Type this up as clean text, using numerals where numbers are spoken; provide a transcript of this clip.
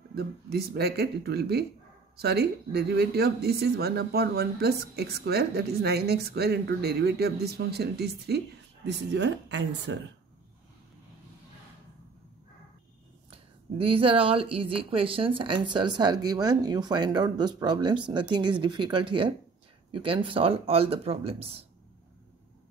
This bracket it will be, sorry, derivative of this is 1 upon 1 plus x square, that is 9x square into derivative of this function, it is 3. This is your answer. These are all easy questions. Answers are given. You find out those problems. Nothing is difficult here. You can solve all the problems.